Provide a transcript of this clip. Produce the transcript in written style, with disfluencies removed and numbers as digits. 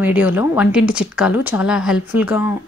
వీడియోలో వంటింటి చిట్కాలు చాలా హెల్ప్ఫుల్గా.